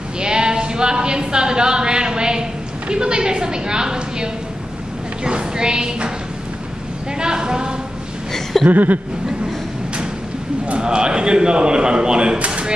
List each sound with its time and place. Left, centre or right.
0.2 s sheep: right
2.9 s speech: right
7.2 s speech: right
8.6 s speech: right
10.8 s speech: right
12.4 s a sound: right